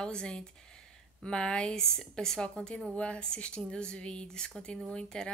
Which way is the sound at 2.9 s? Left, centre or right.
Left.